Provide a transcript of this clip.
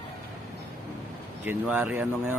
January ano ngayon?